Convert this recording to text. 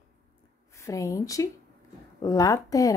Frente, lateral.